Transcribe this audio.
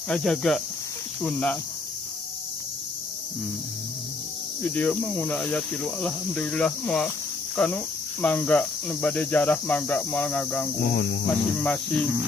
Ngajaga sunnah. Di dieu mah aya tilu, alhamdulillah moal kanu mangga nu bade jarah mangga moal ngaganggu. Muhun, muhun. Masing-masing.